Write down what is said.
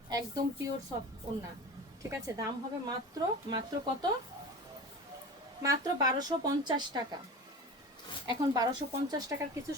একদম pure soft ওড়না, ঠিক আছে? দাম হবে মাত্র মাত্র কত? মাত্র 1250 টাকা। এখন 1250 টাকার কিছু।